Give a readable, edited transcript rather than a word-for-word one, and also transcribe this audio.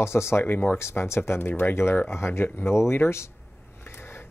Also slightly more expensive than the regular 100 milliliters.